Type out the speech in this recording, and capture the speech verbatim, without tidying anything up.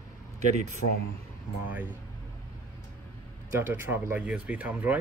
Get it from my DataTraveler U S B thumb drive.